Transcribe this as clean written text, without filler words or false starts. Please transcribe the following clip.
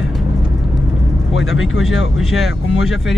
Pô, ainda bem que como hoje é feriado.